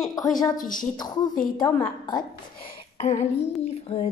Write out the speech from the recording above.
Aujourd'hui, j'ai trouvé dans ma hotte un livre.